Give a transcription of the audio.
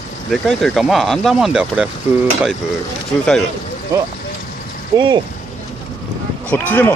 でかいというか、まあアンダマンではこれは普通サイズ、普通サイズ。あ、おお、こっちでも。